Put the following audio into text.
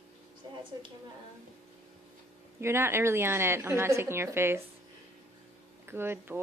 Say hi to the camera. You're not really on it. I'm not taking your face. Good boy.